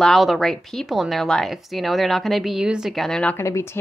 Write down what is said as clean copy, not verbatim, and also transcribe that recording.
Allow the right people in their lives. You know, they're not going to be used again. They're not going to be